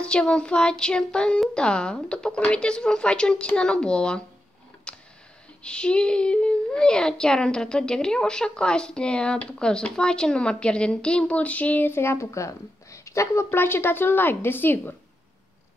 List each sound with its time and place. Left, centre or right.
0.0 s speech: centre
4.9 s a sound: centre
5.6 s speech: centre
11.9 s a woman's voice: left